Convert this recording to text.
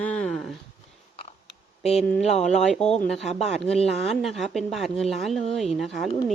เป็นหล่อลอยองค์นะคะ บาทเงินล้านนะคะ เป็นบาทเงินล้านเลยนะคะ รุ่น